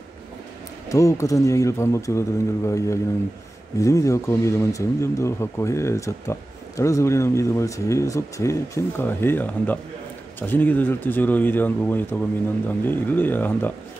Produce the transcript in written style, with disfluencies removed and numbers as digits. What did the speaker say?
똑같은 이야기를 반복적으로 들은 결과 이야기는 믿음이 되었고 믿음은 점점 더 확고해졌다. 따라서 우리는 믿음을 계속 재평가해야 한다. 자신에게도 절대적으로 위대한 부분이 있다고 믿는 단계에 이르러야 한다.